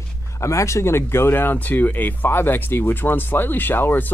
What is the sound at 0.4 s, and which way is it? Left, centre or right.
Speech, left.